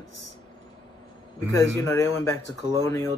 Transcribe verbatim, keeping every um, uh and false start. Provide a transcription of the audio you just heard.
Because, mm-hmm. you know, they went back to colonial.